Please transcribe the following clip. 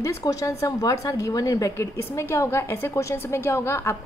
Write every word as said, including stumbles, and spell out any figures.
This question some words are given in bracket. इसमें क्या होगा, ऐसे क्वेश्चन में क्या होगा, आपको।